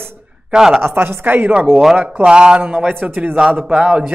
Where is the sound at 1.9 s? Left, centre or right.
Right.